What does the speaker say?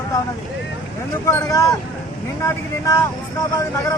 ఉన్నది. ఎందుకు అనగా నిన్నటికి నిన్న హుస్నాబాద్ నగర.